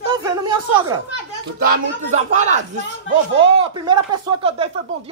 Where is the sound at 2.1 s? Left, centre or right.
Right.